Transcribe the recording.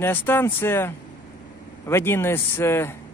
Станция в один из